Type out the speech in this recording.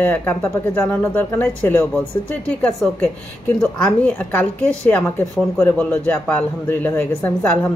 কান্তাপাকে জানানোর দরকার নাই, ছেলেও বলছে যে ঠিক আছে ওকে। কিন্তু আমি কালকে সে আমাকে ফোন করে বললো যে আপা আলহামদুলিল্লাহ হয়ে গেছে। আমি আলহামদুলিল্লাহ।